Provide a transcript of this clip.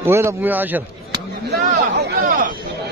وين أبو 110؟